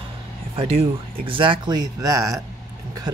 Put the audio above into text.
If I do exactly that and cut